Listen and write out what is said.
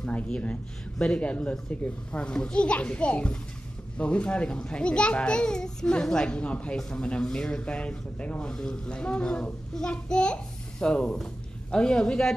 Not giving, but it got a little secret compartment, which is really cute. But we probably gonna paint this box. Just like we're gonna paint some of them mirror things, but they gonna do black and gold. We got this. So, oh yeah, we got.